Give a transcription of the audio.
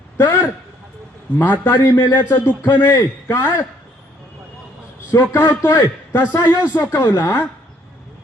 तर म्हातारी मेल्याचं दुःख नाही, काय सोकावतोय तसा ह्यो सोकावला.